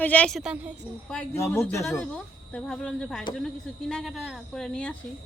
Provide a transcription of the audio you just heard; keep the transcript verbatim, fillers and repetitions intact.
ওই যাইছে তান হয়েছে। কয়েকদিনের মধ্যে চলে যাবো, তো ভাবলাম যে ভাইয়ের জন্য কিছু কেনাকাটা করে নিয়ে আসি।